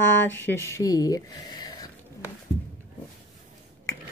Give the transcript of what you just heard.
השישי.